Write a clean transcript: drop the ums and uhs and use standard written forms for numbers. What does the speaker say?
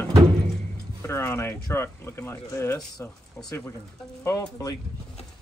Put her on a truck looking like this. So we'll see if we can hopefully.